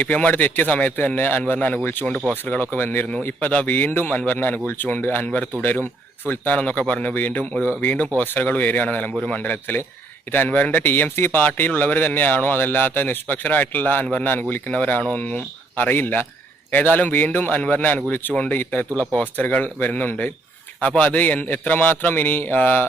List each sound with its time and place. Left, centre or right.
0.0 s speech: left